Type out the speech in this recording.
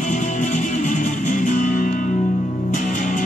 (no speech)